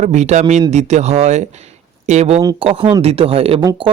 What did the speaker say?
Vitamin দিতে হয় এবং কখন দিতে হয় এবং।